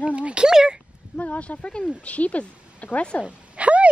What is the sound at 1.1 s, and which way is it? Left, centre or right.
Speech, left.